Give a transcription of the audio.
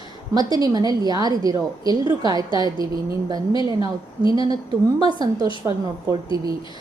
ಮತ್ತು ನಿಮ್ಮ ಮನೇಲಿ ಯಾರಿದ್ದೀರೋ ಎಲ್ಲರೂ ಕಾಯ್ತಾ ಇದ್ದೀವಿ, ನೀನು ಬಂದಮೇಲೆ ನಾವು ನಿನ್ನನ್ನು ತುಂಬ ಸಂತೋಷವಾಗಿ ನೋಡ್ಕೊಳ್ತೀವಿ.